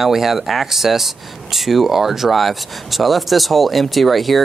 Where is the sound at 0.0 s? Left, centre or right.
Centre.